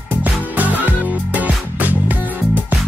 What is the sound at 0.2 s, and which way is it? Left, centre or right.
Music, right.